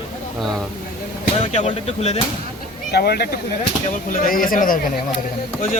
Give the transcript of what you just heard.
ভাই, ওই কেবলটা একটু খুলে দেন। কেবলটা একটু খুলে দেন। কেবল খুলে দেন। এই এসএমএস আসবে না আমাদের এখানে। ওই যে।